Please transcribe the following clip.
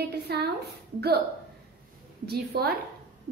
Letter sounds G. G for.